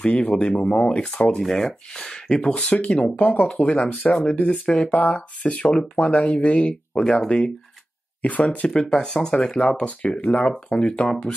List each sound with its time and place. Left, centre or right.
0.0 s speech: left
1.4 s speech: centre